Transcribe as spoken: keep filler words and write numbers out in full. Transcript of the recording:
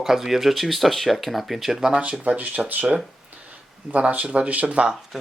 Pokazuje w rzeczywistości, jakie napięcie: dwanaście dwadzieścia trzy, dwanaście dwadzieścia dwa. W tym